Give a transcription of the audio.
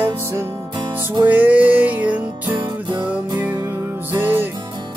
Dancing, swaying to the music.